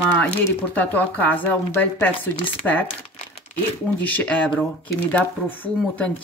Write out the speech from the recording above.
Ma ieri ho portato a casa un bel pezzo di speck e 11 euro, che mi dà profumo tantissimo.